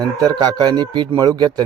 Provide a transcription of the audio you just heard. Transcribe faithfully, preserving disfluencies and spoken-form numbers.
नंतर काकांनी पीठ मळूक घेतलं.